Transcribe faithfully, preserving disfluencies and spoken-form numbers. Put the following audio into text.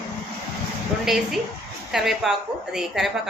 రెండేసి కరివేపాకు, అది కరివేపాకు.